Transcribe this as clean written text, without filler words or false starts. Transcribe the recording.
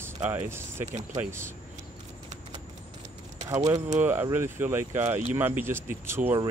is taking place. However, I really feel like you might be just detouring.